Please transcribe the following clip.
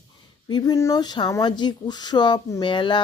বিভিন্ন সামাজিক উৎসব, মেলা।